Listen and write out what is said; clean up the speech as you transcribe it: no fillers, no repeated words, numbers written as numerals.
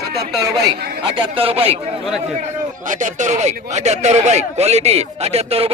77 रुपये, 78 रुपये, 78 रुपये, 78 रुपये, क्वालिटी 78 रुपये.